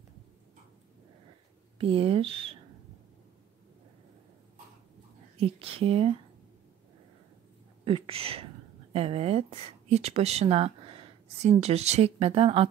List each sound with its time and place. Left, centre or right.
1.8 s speech: right
5.4 s speech: right
7.8 s speech: right